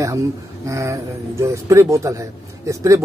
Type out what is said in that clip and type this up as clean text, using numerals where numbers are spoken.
हम जो स्प्रे बोतल है, स्प्रे।